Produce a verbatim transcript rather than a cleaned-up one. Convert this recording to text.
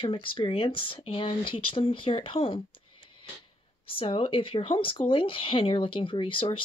Experience and teach them here at home. So if you're homeschooling and you're looking for resources,